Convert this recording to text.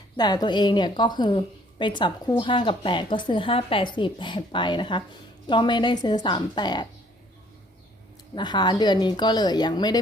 แต่ตัวเองเนี่ยก็คือไปจับคู่ 5 กับ 8 ก็ซื้อ 58 48 ไปนะคะ ก็ไม่ได้ซื้อ 38 นะคะ เดือนนี้ก็เลยยังไม่ได้